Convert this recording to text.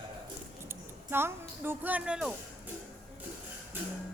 น้องดูเพื่อนด้วยลูก